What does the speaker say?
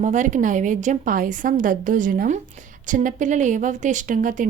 అమ్మవారికి నైవేద్యం పాయసం, దద్దోజనం. చిన్నపిల్లలు ఏవైతే ఇష్టంగా.